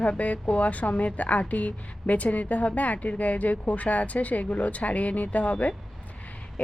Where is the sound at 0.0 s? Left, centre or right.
Left.